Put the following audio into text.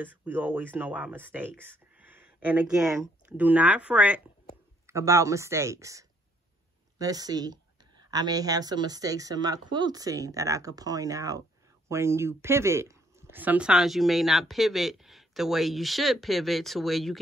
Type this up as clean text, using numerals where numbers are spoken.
We always know our mistakes. And again, do not fret about mistakes. Let's see. I may have some mistakes in my quilting that I could point out when you pivot. Sometimes you may not pivot the way you should pivot to where you